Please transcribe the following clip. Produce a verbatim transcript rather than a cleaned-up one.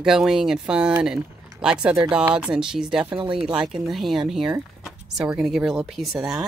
Going and fun and likes other dogs, and she's definitely liking the ham here. So we're gonna give her a little piece of that.